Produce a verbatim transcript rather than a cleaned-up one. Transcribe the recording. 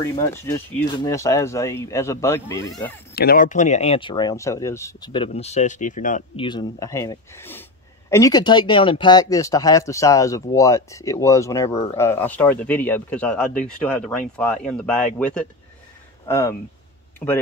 Pretty much just using this as a as a bug bivvy. And there are plenty of ants around, so it is it's a bit of a necessity if you're not using a hammock. And you could take down and pack this to half the size of what it was whenever uh, I started the video, because I, I do still have the rainfly in the bag with it. Um, but